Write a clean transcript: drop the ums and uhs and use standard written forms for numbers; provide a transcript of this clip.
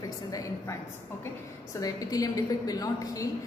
Defects in the infants. Okay, so the epithelium defect will not heal.